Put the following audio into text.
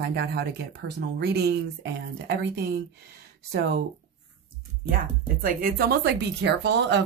Find out how to get personal readings and everything. So yeah, it's almost like be careful of